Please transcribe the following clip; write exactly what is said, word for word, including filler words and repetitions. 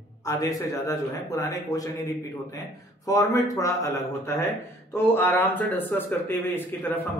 आधे से ज्यादा जो है पुराने क्वेश्चन ही रिपीट होते हैं, फॉर्मेट थोड़ा अलग होता है। तो आराम से डिस्कस करते हुए इसकी तरफ हम।